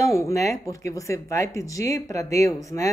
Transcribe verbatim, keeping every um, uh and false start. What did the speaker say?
né? Porque você vai pedir para Deus, né?